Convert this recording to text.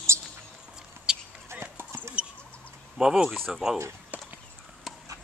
Bravo Christophe, bravo.